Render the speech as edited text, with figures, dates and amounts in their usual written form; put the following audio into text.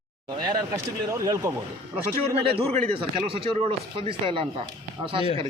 ಯಾರ್ಯಾರು ಕಷ್ಟಗಳಿರೋರು ಹೇಳ್ಕೊಬೋದು. ಅಲ್ಲ, ಸಚಿವರ ಮೇಲೆ ದೂರುಗಳಿದೆ ಸರ್, ಕೆಲವು ಸಚಿವರುಗಳು ಸ್ಪಂದಿಸ್ತಾ ಇಲ್ಲ ಅಂತ ಶಾಸಕರಿಗೆ.